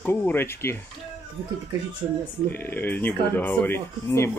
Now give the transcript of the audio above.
Курочки. Вы хоть покажите, что мясо. Не буду говорить.